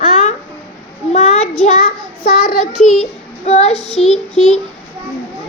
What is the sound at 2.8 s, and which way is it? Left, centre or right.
Speech, left.